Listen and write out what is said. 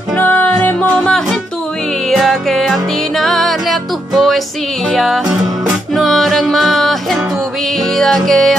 No haremos más en tu vida que atinarle a tus poesías. No harán más en tu vida que